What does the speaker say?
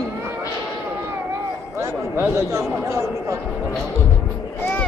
一個鹽，兩個。